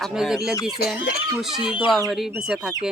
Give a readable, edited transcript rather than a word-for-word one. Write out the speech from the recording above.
আপনি যেগুলো দিছেন খুশি, দোয়া হরি বেঁচে থাকে।